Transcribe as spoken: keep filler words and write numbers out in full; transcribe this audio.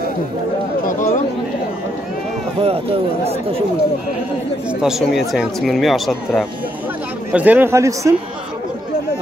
أخويا عطاوه ستة عشر ومئتين. ستة عشر ومئتين، ثمنمية وعشرة دراهم. اش دايرين خالي في السن؟